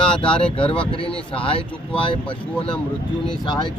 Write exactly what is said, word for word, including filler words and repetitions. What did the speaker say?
આધારે ઘરવખરીની સહાય ચૂકવાય, પશુઓના મૃત્યુની સહાય.